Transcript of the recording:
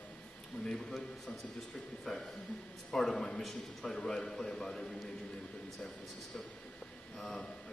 My neighborhood, Sunset District. In fact, it's part of my mission to try to write a play about every major neighborhood in San Francisco. I